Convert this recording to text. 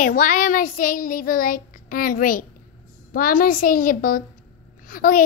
Why am I saying leave a like and rate? Why am I saying it both? Okay.